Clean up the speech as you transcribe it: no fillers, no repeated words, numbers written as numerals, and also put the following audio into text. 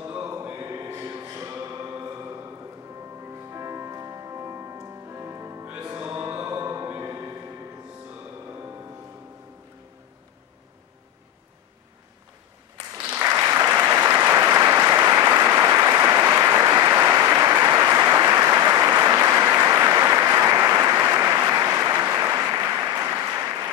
S'endormir seul. Et s'endormir seul.